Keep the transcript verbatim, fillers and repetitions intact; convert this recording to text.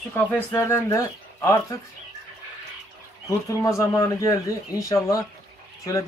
Şu kafeslerden de artık kurtulma zamanı geldi. İnşallah şöyle.